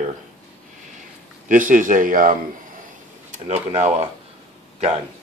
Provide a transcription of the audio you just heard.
This is an Okinawa gun.